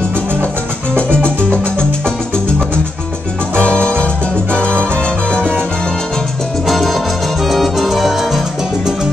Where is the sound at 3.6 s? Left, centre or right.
Centre.